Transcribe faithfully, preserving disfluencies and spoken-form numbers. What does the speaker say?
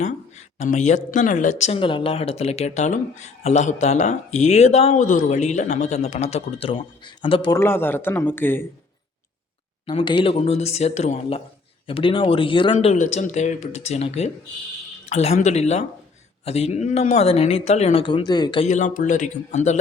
நம்ம எத்தனை லட்சங்கள் அல்லாஹ் இடத்துல கேட்டாலும் அல்லாஹு தாலா ஏதாவது ஒரு வழியில் நமக்கு அந்த பணத்தை கொடுத்துருவான். அந்த பொருளாதாரத்தை நமக்கு நம்ம கையில் கொண்டு வந்து சேர்த்துருவான் அல்லாஹ். எப்படின்னா ஒரு இரண்டு லட்சம் தேவைப்பட்டுச்சு எனக்கு, அல்ஹம்துலில்லாஹ். அது இன்னமும் அதை நினைத்தால் எனக்கு வந்து கையெல்லாம் புல்லரிக்கும். அந்த.